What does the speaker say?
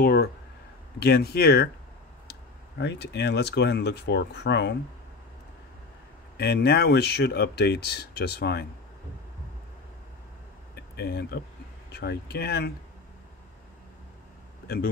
Again here, right? And let's go ahead and look for Chrome. And now it should update just fine. And up, try again. And boom.